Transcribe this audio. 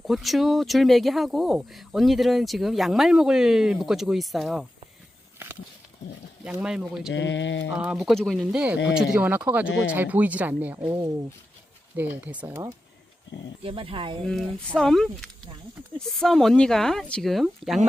고추 줄매기 하고 언니들은 지금 양말목을 묶어주고 있어요. 양말목을 지금 묶어주고 있는데 고추들이 워낙 커가지고 잘 보이질 않네요. 오, 네, 됐어요. 썸 언니가 지금 양말.